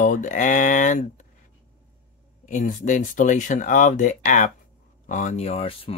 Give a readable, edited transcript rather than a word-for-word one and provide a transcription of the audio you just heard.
And in the installation of the app on your smartphone.